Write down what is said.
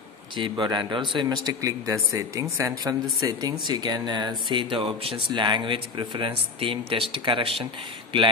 Gboard and also you must click the settings, and from the settings you can see the options language preference, theme, text correction,